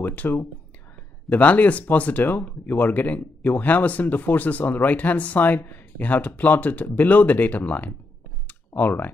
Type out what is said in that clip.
Over 2. The value is positive. You have assumed the forces on the right hand side. You have to plot it below the datum line.